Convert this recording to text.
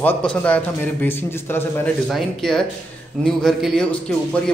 बहुत पसंद आया था। मेरे बेसिन जिस तरह से मैंने डिज़ाइन किया है न्यू घर के लिए, उसके ऊपर ये।